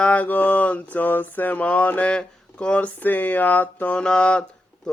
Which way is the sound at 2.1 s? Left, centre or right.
Centre.